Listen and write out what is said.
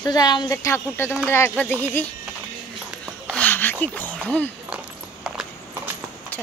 তো তারা আমাদের ঠাকুরটা তোমাদের একবার দেখিয়ে দিই। বাবা কি গরম।